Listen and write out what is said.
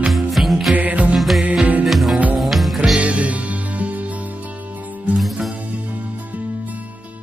Finché non vede, non crede.